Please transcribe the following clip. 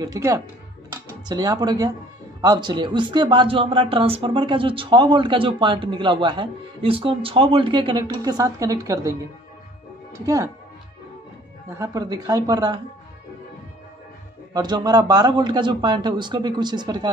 ठीक है। चलिए यहाँ पर हो गया। अब चलिए उसके बाद जो हमारा ट्रांसफार्मर का जो 6 वोल्ट का जो पॉइंट निकला हुआ है इसको हम 6 वोल्ट के कनेक्टर के साथ कनेक्ट कर देंगे, ठीक है। यहाँ पर दिखाई पड़ रहा है। और जो हमारा 12 वोल्ट का जो पॉइंट है उसको भी कुछ इस प्रकार।